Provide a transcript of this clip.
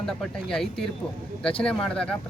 ಸಂಬಂಧಪಟ್ಟಂಗೆ ತೀರ್ಪು ರಚನೆ ಮಾಡಿದಾಗ.